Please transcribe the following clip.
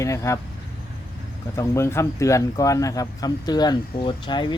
นะครับ ก็ต้องเบิ่งคำเตือนก่อนนะครับคำเตือนโปรดใช้วิ